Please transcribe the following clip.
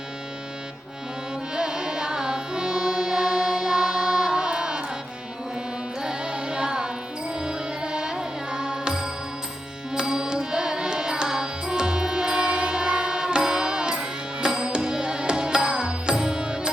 मोगरा फुलला, मोगरा फुलला, मोगरा फुलला, मोगरा.